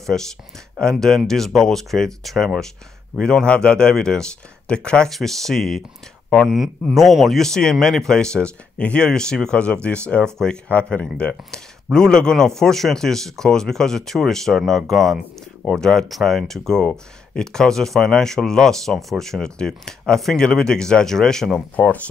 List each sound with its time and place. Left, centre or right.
0.7 s speech: centre
5.1 s speech: centre
6.4 s a man's voice: centre
16.8 s speech: centre
21.8 s speech: left